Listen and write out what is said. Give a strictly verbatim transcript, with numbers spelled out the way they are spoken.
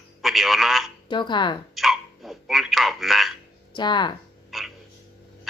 ผู้เดียวเนาะ เจ้าค่ะ ชอบผมชอบนะ จ้า